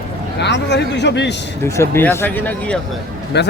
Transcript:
দাম তো 220। 220। বেচা কিনা কি আছে? বেচা।